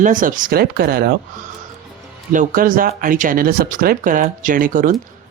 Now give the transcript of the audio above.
Subscribe करा राव. लवकर जा आणि चॅनलला सबस्क्राईब करा, जेणेकरून.